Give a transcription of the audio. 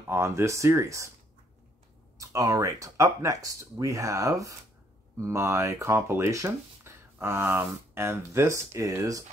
On this series. All right, up next we have my compilation, and this is